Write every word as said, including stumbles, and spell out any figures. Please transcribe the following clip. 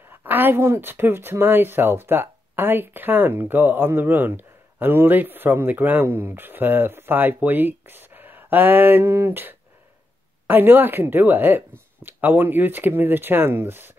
I want to prove to myself that I can go on the run and live from the ground for five weeks, and I know I can do it. I want you to give me the chance.